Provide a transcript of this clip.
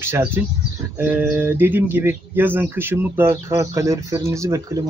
Yükseltin. Dediğim gibi yazın kışın mutlaka kaloriferinizi ve klima.